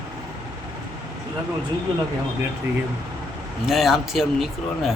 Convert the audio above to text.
લાગે જોયું લાગે આમાં બેટરી એમ. નહીં, આમથી આમ નીકળો ને.